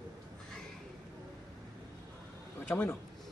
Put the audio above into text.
Chamwino.